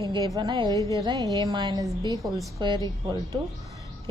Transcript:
இங்கே இப்போ நான் எழுதிடுறேன். A minus b whole square equal to.